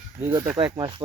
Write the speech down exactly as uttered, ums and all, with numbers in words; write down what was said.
বিগত কয়েক মাস।